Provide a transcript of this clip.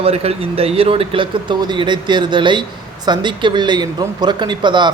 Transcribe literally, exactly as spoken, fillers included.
அவர்கள் இந்த ஈரோடு கிழக்கு தொகுதி இடைத்தேர்தலை சந்திக்கவில்லை என்றும் புறக்கணிப்பதாக.